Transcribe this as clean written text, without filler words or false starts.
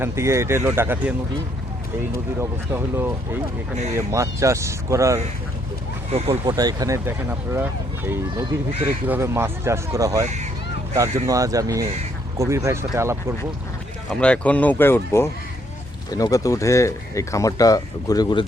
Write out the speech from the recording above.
এখান থেকে এটা হলো ডাকাতিয়া নদী। এই নদীর অবস্থা হলো এই, এখানে মাছ চাষ করার প্রকল্পটা এখানে দেখেন আপনারা, এই নদীর ভিতরে কিভাবে মাছ চাষ করা হয় তার জন্য আজ আমি কবির ভাইয়ের সাথে আলাপ করব। আমরা এখন নৌকায় উঠব। এই নৌকাতে উঠে এই খামারটা ঘুরে ঘুরে।